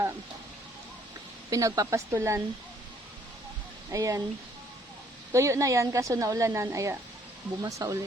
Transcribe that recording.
Pinagpapastulan. Ayan. Tuyo na yan kaso naulanan, aya bumasa ulit.